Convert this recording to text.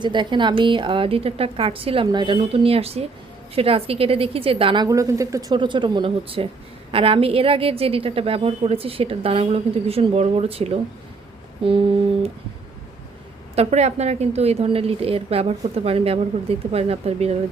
যে দেখেন, আমি লিটারটা কাটছিলাম না, এটা নতুন নিয়ে আসছি, সেটা আজকে কেটে দেখি যে দানাগুলো কিন্তু একটু ছোট ছোট মনে হচ্ছে। আর আমি এর আগের যে লিটারটা ব্যবহার করেছি সেটার দানাগুলো কিন্তু ভীষণ বড় বড় ছিল। তারপরে আপনারা কিন্তু এই ধরনের লিটার ব্যবহার করতে পারেন, ব্যবহার করে দেখতে পারেন আপনার বিড়ালের।